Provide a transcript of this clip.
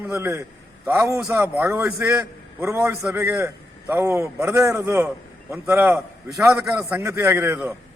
ತಾವು ಸಹ ಭಾಗವಹಿಸಿ ಪೂರ್ವಭಾವಿ ಸಭೆಗೆ ತಾವು ಬರದೇ ಇರೋದು ಒಂಥರ ವಿಷಾದಕರ ಸಂಗತಿಯಾಗಿದೆ ಇದು.